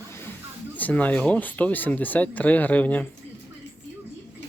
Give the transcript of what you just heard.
Ціна його 183 гривні.